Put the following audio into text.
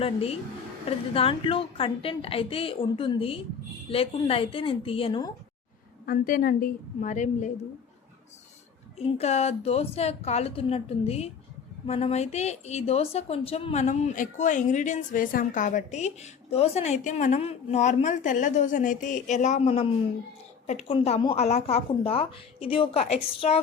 చూడండి, ప్రతి దాంట్లో కంటెంట్ అయితే ఉంటుంది, లేకుండా అయితే నేను తీయను. అంతేనండి, మరేం లేదు. ఇంకా దోశ కాలుతున్నట్టుంది. మనమైతే ఈ దోశ కొంచెం మనం ఎక్కువ ఇంగ్రీడియంట్స్ వేసాం కాబట్టి దోశనైతే మనం నార్మల్ తెల్ల దోశనైతే ఎలా మనం పెట్టుకుంటామో అలా కాకుండా ఇది ఒక ఎక్స్ట్రా.